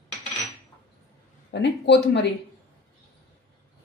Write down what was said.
અને કોથમરી.